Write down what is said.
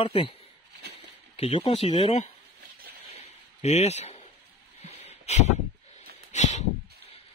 Parte que yo considero es.